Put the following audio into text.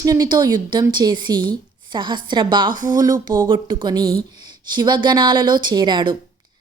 కృష్ణునితో యుద్ధం చేసి సహస్రబాహువులు పోగొట్టుకొని శివగణాలలో చేరాడు.